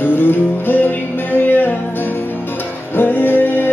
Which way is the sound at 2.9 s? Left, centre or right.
Left.